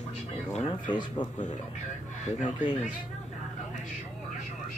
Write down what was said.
I'm going on Facebook with it. Play my games.